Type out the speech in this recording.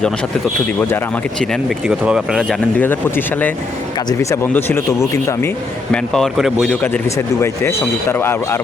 জনস্বার্থে তথ্য দিব। যারা আমাকে চিনেন ব্যক্তিগতভাবে আপনারা জানেন 2025 সালে কাজের ভিসা বন্ধ ছিল, তবুও কিন্তু আমি ম্যান পাওয়ার করে বৈধ কাজের ভিসা দুবাইতে সংযুক্ত আরব।